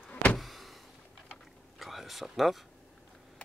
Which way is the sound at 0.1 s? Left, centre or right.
Left.